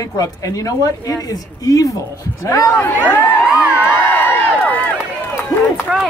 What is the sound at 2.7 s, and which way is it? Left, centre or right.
Speech, left.